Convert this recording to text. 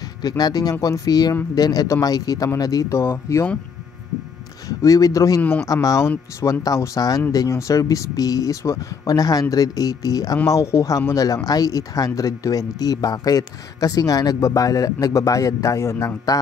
Click natin yung confirm. Then, ito makikita mo na dito yung wi-withdrawin mong amount is 1,000. Then, yung service fee is 180. Ang makukuha mo na lang ay 820. Bakit? Kasi nga, nagbabayad tayo ng tax.